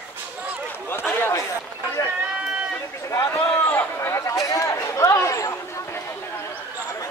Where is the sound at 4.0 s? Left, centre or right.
Left.